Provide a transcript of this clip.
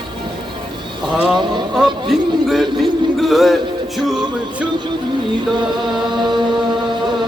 아, 빙글빙글 춤을 춥니다.